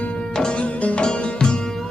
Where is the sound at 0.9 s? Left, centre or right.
Left.